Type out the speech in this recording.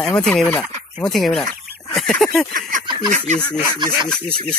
ꯑꯩꯉꯣꯟ ꯊꯦꯡꯉꯛꯏꯕ ꯅꯪ? ꯑꯩꯉꯣꯟ ꯊꯦꯡꯉꯛꯏꯕ ꯅꯪ? ꯏꯁ, ꯏꯁ, ꯏꯁ꯫